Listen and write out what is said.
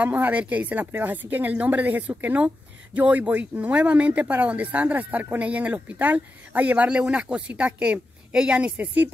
Vamos a ver qué dicen las pruebas. Así que en el nombre de Jesús que no. Yo hoy voy nuevamente para donde Sandra, a estar con ella en el hospital, a llevarle unas cositas que ella necesita.